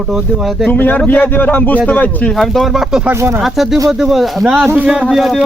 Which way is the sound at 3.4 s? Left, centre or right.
Centre.